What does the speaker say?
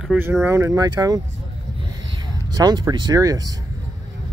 Cruising around in my town. Sounds pretty serious.